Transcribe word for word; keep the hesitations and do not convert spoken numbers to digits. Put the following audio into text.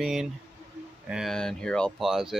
And here I'll pause it.